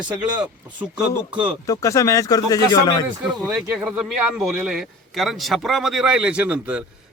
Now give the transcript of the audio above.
सगळं सुख दुःख तो कसा मॅनेज करतो त्याच्या तो कसा जीवाला माहिती. मॅनेज करत होता एक एकराचं मी अनुभवलेलं आहे, कारण छपरामध्ये राहिल्याच्या नंतर.